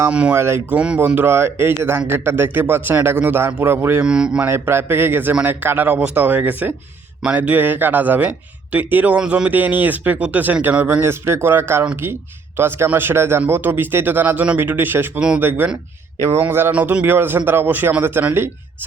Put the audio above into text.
আসসালামু আলাইকুম বন্ধুরা, এই যে ধান ক্ষেতটা দেখতে পাচ্ছেন, এটা কিন্তু ধান পুরোপুরি মানে প্রায় পেকে গেছে, মানে কাটার অবস্থা হয়ে গেছে, মানে দুই একে কাটা যাবে। তো এরকম জমিতে এ নিয়ে স্প্রে করতেছেন কেন এবং স্প্রে করার কারণ কি, তো আজকে আমরা সেটাই জানবো। তো বিস্তারিত জানার জন্য ভিডিওটি শেষ পর্যন্ত দেখবেন এবং যারা নতুন ভিউয়ার আছেন তারা অবশ্যই আমাদের চ্যানেলটি